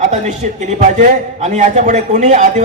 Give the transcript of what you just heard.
आता निश्चित केली पाहिजे आणि याच्या पुढे कोणी आदिवासी.